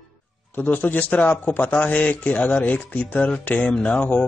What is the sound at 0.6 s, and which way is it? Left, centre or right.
Speech, left.